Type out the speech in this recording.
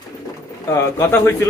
কথা হয়েছিল।